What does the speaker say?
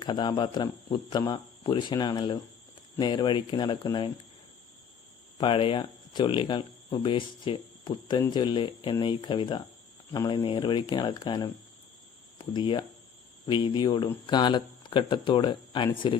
കഥാപാത്രം ഉത്തമ പുരുഷനാണല്ലോ, നേർവഴിക്ക് നടക്കുന്നവൻ. പഴയ ചൊല്ലുകൾ ഉപേക്ഷിച്ച് പുത്തൻ ചൊല്ല് എന്ന ഈ കവിത നമ്മളെ നേർവഴിക്ക് നടക്കാനും പുതിയ രീതിയോടും കാലഘട്ടത്തോട് അനുസരിച്ച്.